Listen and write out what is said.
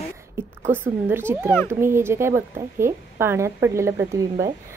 इतकं सुंदर चित्र आहे. तुम्ही हे जे काय बघताय हे पाण्यात पडलेलं प्रतिबिंब आहे.